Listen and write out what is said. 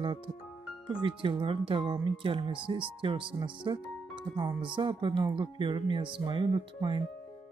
Bu videoların devamı gelmesini istiyorsanız kanalımıza abone olup yorum yazmayı unutmayın.